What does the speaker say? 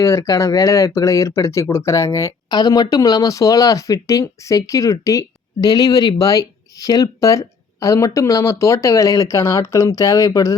செய்வதற்கான வேலைவாய்ப்புகளை ஏற்படுத்தி கொடுக்குறாங்க. அது மட்டும் இல்லாமல் solar fitting, security, delivery boy, helper, அது மட்டும் இல்லாமல் தோட்ட வேலைகளுக்கான ஆட்களும் தேவைப்படுது.